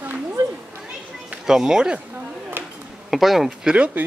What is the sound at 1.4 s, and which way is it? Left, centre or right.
Speech, centre.